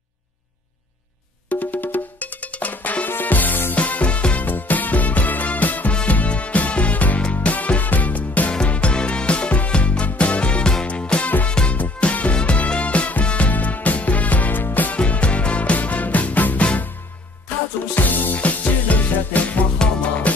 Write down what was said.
他总是只留下电话号码。